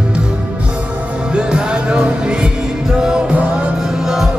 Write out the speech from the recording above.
That I don't need no one to love.